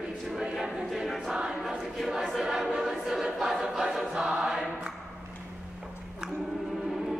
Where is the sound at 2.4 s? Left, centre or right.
Centre.